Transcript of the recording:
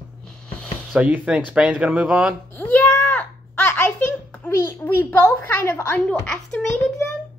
So you think Spain's going to move on? Yeah, I think we both kind of underestimated them.